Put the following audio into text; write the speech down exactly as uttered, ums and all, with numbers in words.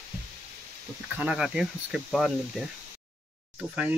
तो फिर खाना खाते हैं, उसके बाद मिलते हैं। तो फाइनली।